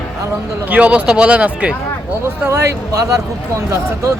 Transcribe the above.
আলহামদুলিল্লাহ। কি অবস্থা বলেন আজকে? অবস্থা ভাই বাজার খুব কম যাচ্ছে তো।